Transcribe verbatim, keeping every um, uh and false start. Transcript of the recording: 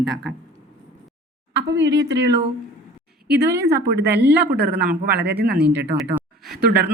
ഉണ്ടാക്കാൻ. അപ്പോൾ വീഡിയോ ഇത്രയേ ഉള്ളൂ. ഇതുവരെയും സപ്പോർട്ട് ചെയ്ത എല്ലാ കൂട്ടുകാർക്കും നമുക്ക് വളരെയധികം നന്ദിയുണ്ട് കേട്ടോ കേട്ടോ. തുടർന്ന്.